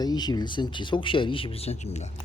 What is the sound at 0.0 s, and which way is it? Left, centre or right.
Speech, centre.